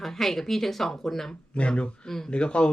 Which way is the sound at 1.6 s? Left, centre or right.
Left.